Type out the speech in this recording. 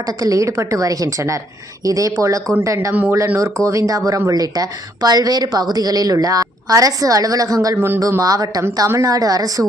போராட்டத்தில் ஈடுபட்டு வருகின்றனர். இதேபோல குண்டண்டம், மூலனூர், கோவிந்தாபுரம் உள்ளிட்ட பல்வேறு பகுதிகளில் உள்ள அரசு அலுவலகங்கள் முன்பு மாவட்டம் தமிழ்நாடு அரசு